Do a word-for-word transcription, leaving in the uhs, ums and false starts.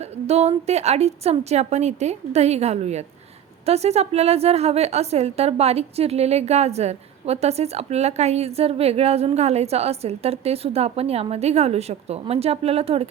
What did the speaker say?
दोन ते अडीच चमचे आपण इथे दही घालूयात. तसेच आपल्याला जर हवे असेल तर बारीक चिरलेले गाजर व तसेच आपल्याला काही जर वेगळं अजून घालायचं असेल तर ते सुद्धा आपण यामध्ये घालू शकतो. म्हणजे आपल्याला थोडक्यात.